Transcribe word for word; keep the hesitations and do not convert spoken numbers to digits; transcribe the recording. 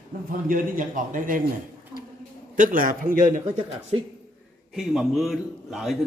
Nó phân dơi nó vẫn còn đen đen này, tức là phân dơi nó có chất axit, khi mà mưa lại thì.